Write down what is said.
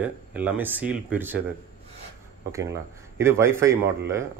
எல்லாமே சீல் பிரித்தது. ஓகேங்களா? இது வைஃபை மாடலு.